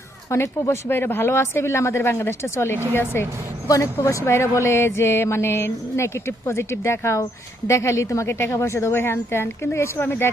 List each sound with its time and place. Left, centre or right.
0.3 s a woman's voice: left
0.9 s a woman's voice: left
4.0 s a woman's voice: left